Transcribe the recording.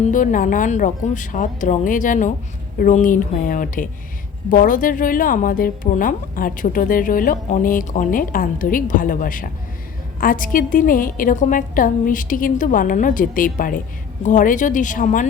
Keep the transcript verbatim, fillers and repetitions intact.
সুন্দর নানান রকম সাত রঙে যেন রঙিন হয়ে ওঠে। বড়দের রইল আমাদের প্রণাম, আর ছোটদের রইল অনেক অনেক আন্তরিক ভালোবাসা। আজকের দিনে এরকম একটা মিষ্টি কিন্তু বানানো যেতেই পারে। ঘরে যদি সামান্য।